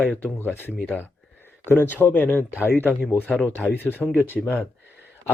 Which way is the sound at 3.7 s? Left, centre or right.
Left.